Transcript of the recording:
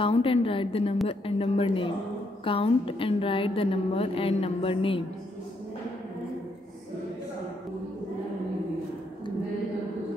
Count and write the number and number name. Count and write the number and number name.